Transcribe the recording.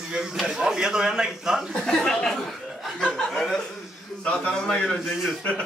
Oğlum ya da o yanına git lan. Sağ tarafına gelen Cengiz.